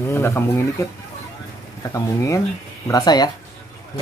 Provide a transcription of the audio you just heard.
Agak kembungin dikit. Kita kembungin, berasa ya.